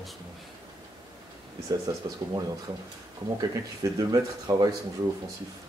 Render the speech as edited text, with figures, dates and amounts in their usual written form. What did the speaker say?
Et ça se passe comment les entraînements? Comment quelqu'un qui fait 2 mètres travaille son jeu offensif?